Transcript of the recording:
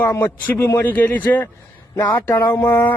આ મચ્છી બી મરી ગયેલી છે ને આ તળાવમાં.